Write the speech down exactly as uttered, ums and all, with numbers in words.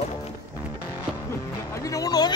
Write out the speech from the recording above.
Ahí viene uno.